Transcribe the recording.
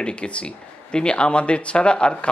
রেখেছি, তিনি আমাদের ছাড়া আর।